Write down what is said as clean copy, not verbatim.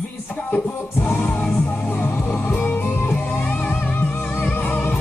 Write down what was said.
Vi skal på.